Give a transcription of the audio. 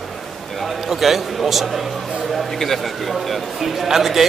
You know. Okay, awesome. You can definitely do it, yeah. And the game?